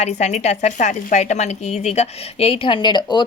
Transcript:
సారీస్ అండి. టసర్ సారీస్ బయట మనకి ఈజీగా 800.